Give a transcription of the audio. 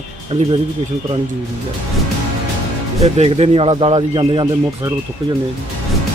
ایہدی ویریفیکیشن کراؤنی ضروری ہے۔ ایہہ دیکھدے نہیں آلا دالا جی، جاندے جاندے موٹر سائیکل تھک جاندے آ جی۔